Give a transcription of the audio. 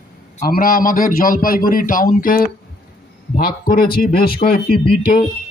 আমরা আমাদের জলপাইগুড়ি টাউনকে ভাগ করেছি বেশ কয়েকটি বিটে।